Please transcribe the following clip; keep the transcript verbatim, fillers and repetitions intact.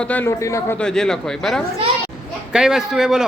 તો લોટી લખો તો જે લખો એ બરાબર. કઈ વસ્તુ એ બોલો.